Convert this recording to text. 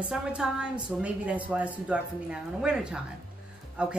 Summertime, so maybe that's why it's too dark for me now in the wintertime. Okay.